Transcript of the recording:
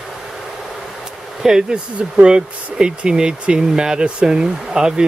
Okay, this is a Brooks 1818 Madison.